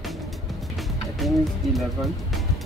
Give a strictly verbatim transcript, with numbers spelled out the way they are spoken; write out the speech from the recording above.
I think it's eleven.